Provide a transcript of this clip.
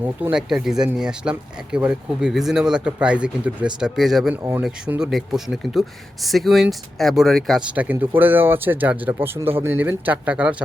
নতুন একটা ডিজাইন নিয়ে আসলাম, একেবারে খুবই রিজনেবল একটা প্রাইসে কিন্তু ড্রেসটা পেয়ে যাবেন। অনেক সুন্দর নেক পোর্শনে কিন্তু সিকুয়েন্স এমব্রয়ডারি কাজটা কিন্তু করে দেওয়া আছে। যার যেটা পছন্দ হবে নিয়ে নেবেন। চারটা কালার।